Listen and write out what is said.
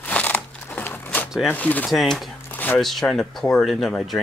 To empty the tank, I was trying to pour it into my drain.